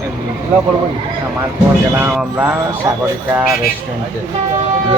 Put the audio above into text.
আমার পর গেলাম আমরা সাগরিকা রেস্টুরেন্টে।